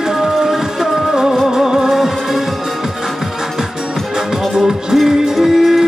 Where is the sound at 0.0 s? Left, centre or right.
Centre.